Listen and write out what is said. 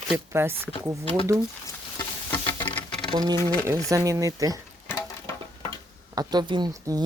Песику воду замінити, а то він